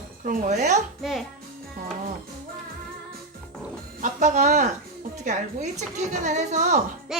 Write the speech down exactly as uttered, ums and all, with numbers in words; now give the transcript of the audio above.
그런 거예요? 네. 어. 아빠가 어떻게 알고 일찍 퇴근을 해서 네.